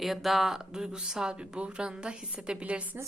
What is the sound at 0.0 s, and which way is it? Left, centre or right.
A woman's voice, centre.